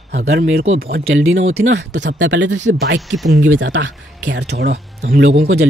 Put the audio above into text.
अगर मेरे को बहुत जल्दी ना होती ना तो सबसे पहले तो इस बाइक की पुंगी बजाता। खैर छोड़ो, हम लोगों को जल्दी।